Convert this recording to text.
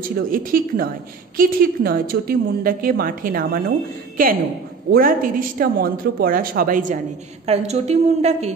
এ ঠিক নয়। কি ঠিক নয়? চটি মুন্ডাকে মাঠে নামানো কেন? ওরা 30টা মন্ত্র পড়া সবাই জানে। কারণ চটি মুন্ডাকে।